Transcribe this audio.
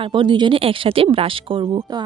তারপর দুজনে একসাথে ব্রাশ করব। তো।